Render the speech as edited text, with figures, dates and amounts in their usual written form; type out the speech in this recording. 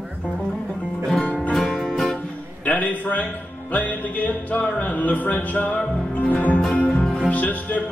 Daddy Frank played the guitar and the French harp. Sister.